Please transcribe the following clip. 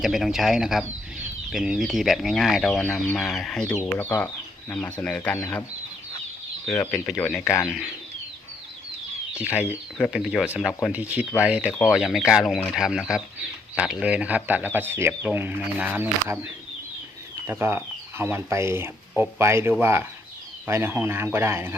จำเป็นต้องใช้นะครับ เป็นวิธีแบบง่าย ๆ เรานำมาให้ดูแล้วก็นำมาเสนอกันนะครับ เพื่อเป็นประโยชน์ในการ ที่ใครเพื่อเป็นประโยชน์สำหรับคนที่คิดไว้ แต่ก็ยังไม่กล้าลงมือทำนะครับ ตัดเลยนะครับ ตัดแล้วก็เสียบลงในน้ำนี่นะครับ แล้วก็เอามันไปอบไว้หรือว่า ไว้ในห้องน้ำก็ได้นะครับ